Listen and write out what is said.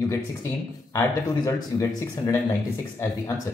You get 16. Add the two results, you get 696 as the answer.